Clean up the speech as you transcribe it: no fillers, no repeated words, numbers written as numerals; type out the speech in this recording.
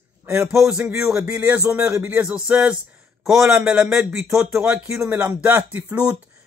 An opposing view, Rabbi Eliezer אומר, Rabbi Eliezer says, כל המלמד בתו תורה כאילו מלמדה תפלות.